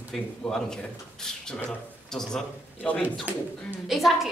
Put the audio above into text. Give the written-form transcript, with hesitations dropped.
Think, well, I don't care. You know what I mean? Talk. Exactly.